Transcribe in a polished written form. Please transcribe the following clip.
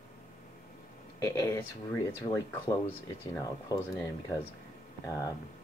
It's really close. It's, you know, closing in because.